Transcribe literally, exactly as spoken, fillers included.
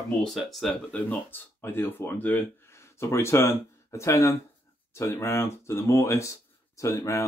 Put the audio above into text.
More sets there, but they're not ideal for what I'm doing. So I'll probably turn a tenon, turn it round, turn the mortise, turn it round.